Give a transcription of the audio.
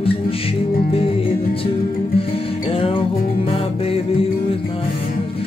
And she will be there too. And I'll hold my baby with my hands.